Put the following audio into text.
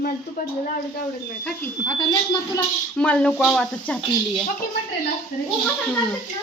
मला तुपातले लाडूच आवडत नाही. खा की आता लेट ना तुला. मला नको आहो, आता चहा पिली आहे. बाकी मटेरियल असतं रे.